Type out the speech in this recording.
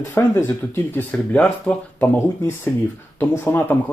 Фентезі тут тільки сріблярство та могутність слів, тому фанатам.